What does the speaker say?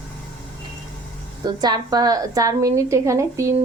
তো 4 মিনিট এখানে 3